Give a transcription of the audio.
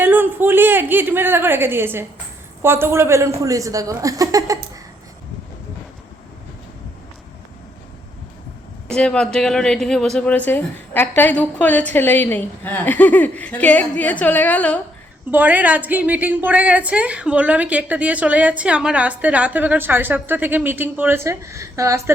Balloon ফুলিয়ে গিট মেরে দেখো রেখে দিয়েছে, কতগুলো বেলুন ফুলিয়েছে দেখো। যে বার্থডে গেল, রেডি হয়ে বসে পড়েছে। একটাই দুঃখ যে ছেলেই নেই, কেক দিয়ে চলে গেল। বরের আজকেই মিটিং পড়ে গেছে, বললো আমি কেকটা দিয়ে চলে যাচ্ছি, আমার আসতে রাত হবে, কারণ 7:30 থেকে মিটিং পড়েছে, আসতে।